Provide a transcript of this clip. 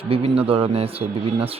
বিভিন্ন ধরনের বিভিন্ন।